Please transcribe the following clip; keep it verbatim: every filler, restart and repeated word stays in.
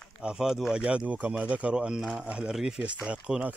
أفادوا وأجادوا كما ذكروا أن أهل الريف يستحقون.